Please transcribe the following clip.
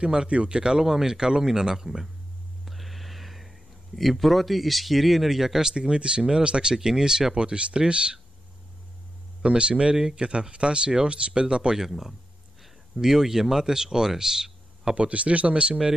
Μαρτίου και καλό μήνα να έχουμε. Η πρώτη ισχυρή ενεργειακά στιγμή της ημέρας θα ξεκινήσει από τις 3 το μεσημέρι και θα φτάσει έως τις 5 το απόγευμα. Δύο γεμάτες ώρες. Από τις 3 το μεσημέρι.